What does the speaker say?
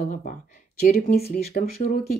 Голова. Череп не слишком широкий.